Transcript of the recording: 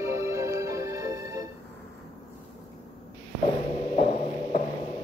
(no speech)